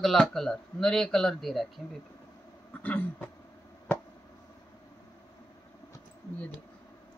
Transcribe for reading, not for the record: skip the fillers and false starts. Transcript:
अगला कलर, नरे कलर दे रखे हैं बेबे। ये देखो।